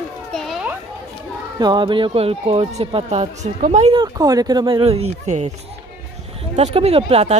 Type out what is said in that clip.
No, ha venido con el coche, patache. ¿Cómo ha ido el cole que no me lo dices? ¿Te has comido plátano?